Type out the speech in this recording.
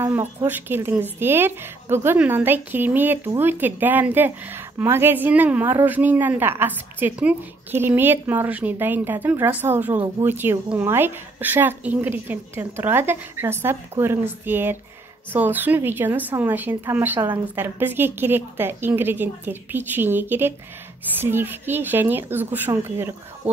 Қош келдіңіздер. Бүгін мынандай керемет, өте дәмді, магазиннің мороженыйынан да асып түсетін керемет мороженое дайындадым. Жасау жолы өте оңай, үш-ақ ингредиенттен тұрады. Жасап көріңіздер. Сол үшін видеоны соңына шейін тамашалаңыздар. Бізге керекті ингредиенттер: печенье керек, сливки және сгущенка керек.